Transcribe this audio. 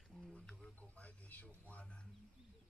Omonto bweka omaete ise omwana.